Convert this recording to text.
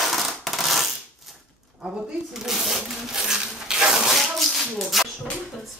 А вот эти вот я у нее. Шел.